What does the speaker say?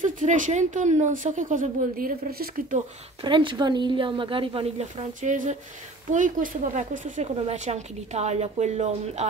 300 non so che cosa vuol dire, però c'è scritto French vaniglia, magari vaniglia francese. Poi questo, vabbè, questo secondo me c'è anche in Italia, quello.